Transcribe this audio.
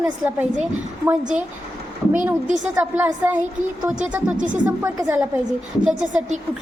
नसला पाहिजे. म्हणजे मेन उद्देशच आपला असा आहे की त्वचेचा त्वचेशी संपर्क झाला पाहिजे. त्याच्यासाठी.